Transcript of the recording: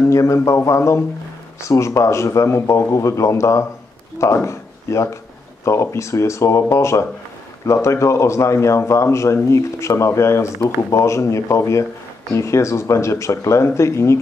Niemym bałwanom. Służba żywemu Bogu wygląda tak, jak to opisuje Słowo Boże. Dlatego oznajmiam wam, że nikt, przemawiając w Duchu Bożym, nie powie: niech Jezus będzie przeklęty, i nikt